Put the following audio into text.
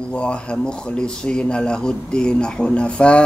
Allah mukhlishina lahuddin hunafa.